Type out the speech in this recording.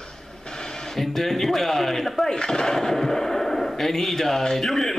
And then you died. In the face. And he died. You getting